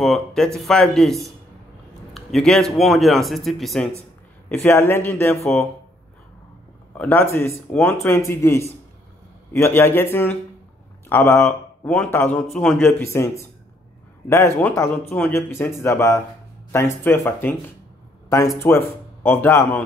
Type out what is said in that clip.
For 35 days, you get 160%. If you are lending them for, that is 120 days, you are getting about 1,200%. That is 1,200% is about times 12, I think, times 12 of that amount.